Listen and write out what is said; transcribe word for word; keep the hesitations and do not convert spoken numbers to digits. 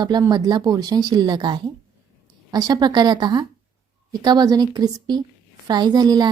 आपला मधला पोर्शन शिल्लक आहे. अशा प्रकारे आता हा एका बाजूने क्रिस्पी फ्राय झालेला आहे.